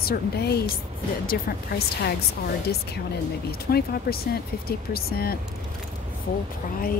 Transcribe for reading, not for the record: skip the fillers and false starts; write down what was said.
Certain days, the different price tags are discounted, maybe 25%, 50%, full price.